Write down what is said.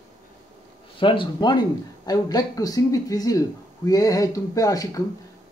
Friends, good morning. I would like to sing with whistle. Hue hai tum pe aashiq.